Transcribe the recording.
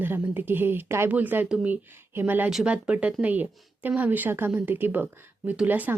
म्हणते की हे काय बोलताय तुम्ही, हे मला अजिबात पटत नाही आहे. तेव्हा विशाखा म्हणते की बघ, मी तुला सांग.